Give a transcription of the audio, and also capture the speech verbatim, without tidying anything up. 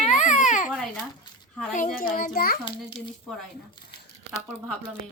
এখন বেশি পরাই না, হারাই যায়, তাই জন্য স্বর্ণের জিনিস পরাই না। তারপর ভাবলাম এই।